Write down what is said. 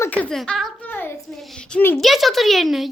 Mı kızım? Aldım öğretmenim. Şimdi geç otur yerine.